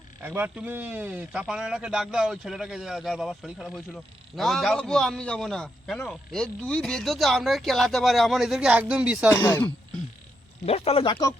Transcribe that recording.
একবার তুমি চাপানাটাকে ডাক দাও, ওই ছেলেটাকে যার বাবার শরীর খারাপ হয়েছিল। না। বাবু, একবার যাও তুমি। আমি যাবো না। কেন? এই দুই বেদতে আমরা কেলাতে পারে, আমার এদেরকে একদম বিশ্বাস নাই। বেশ, তাহলে যাকে হোক।